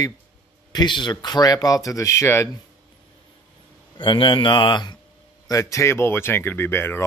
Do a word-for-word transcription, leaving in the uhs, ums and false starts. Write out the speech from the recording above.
Pieces of crap out to the shed. And then uh, that table, which ain't gonna be bad at all.